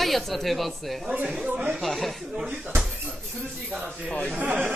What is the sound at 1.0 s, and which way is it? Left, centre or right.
Speech, right.